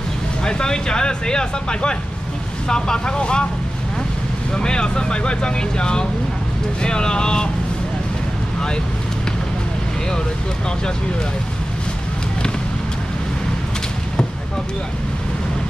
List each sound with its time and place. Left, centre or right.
0.4 s speech: left
4.6 s speech: left